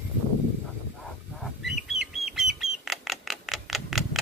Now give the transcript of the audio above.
(no speech)